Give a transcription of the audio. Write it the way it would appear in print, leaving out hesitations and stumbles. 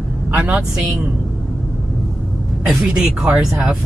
I'm not saying everyday cars have